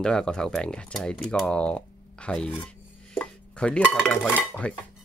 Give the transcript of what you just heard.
都有個手柄嘅，就係呢個係佢呢個手柄可以去。